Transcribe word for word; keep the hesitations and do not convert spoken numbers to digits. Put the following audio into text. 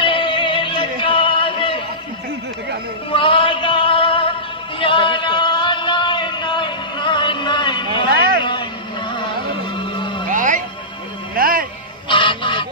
काय नाही.